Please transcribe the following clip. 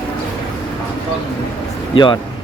ยอด